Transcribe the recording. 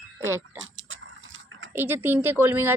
এই একটা, এই যে তিনটে কলমি গাছ।